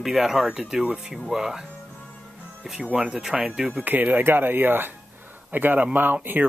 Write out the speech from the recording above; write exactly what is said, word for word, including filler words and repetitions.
Be that hard to do if you uh, if you wanted to try and duplicate it. I got a uh, I got a mount here.